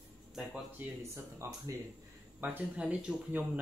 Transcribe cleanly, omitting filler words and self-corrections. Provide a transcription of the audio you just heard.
ដែលគាត់ជានិស្សិតទាំងអស់គ្នា។ បាទ ចឹងថ្ងៃនេះជួបខ្ញុំ។